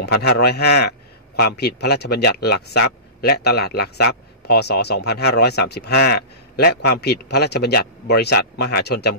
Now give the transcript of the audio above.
2505 ความผิดพระราชบัญญัติหลักทรัพย์และตลาดหลักทรัพย์ พ.ศ. 2535 และความผิดพระราชบัญญัติบริษัทมหาชนจำ